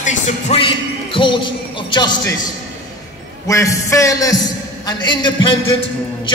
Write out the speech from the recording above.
The Supreme Court of Justice, where fearless and independent.